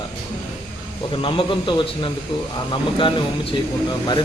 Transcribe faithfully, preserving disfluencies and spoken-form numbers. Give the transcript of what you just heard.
ఒక నమ్మకంతో వచ్చినందుకు ఆ నమ్మకాన్ని వమ్ము చేయకుండా మరింత.